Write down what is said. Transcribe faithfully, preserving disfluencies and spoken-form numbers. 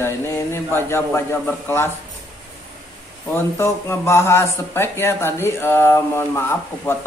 Ya, ini ini baja-baja berkelas. Untuk ngebahas spek ya tadi, eh, mohon maaf kepotong.